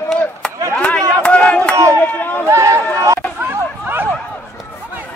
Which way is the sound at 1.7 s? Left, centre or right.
Right.